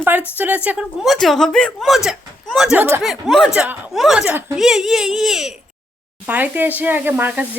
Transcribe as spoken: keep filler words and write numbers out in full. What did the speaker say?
বাড়িতে চলে যাচ্ছি এখন, মজা হবে, মজা মজা হবে, মজা মজা, ইয়ে ইয়ে ইয়ে। বাড়িতে এসে আগে মার কাছে।